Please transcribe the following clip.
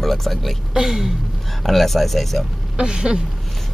Looks ugly. Unless I say so.